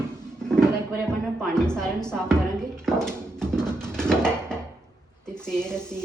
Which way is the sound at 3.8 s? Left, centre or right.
Centre.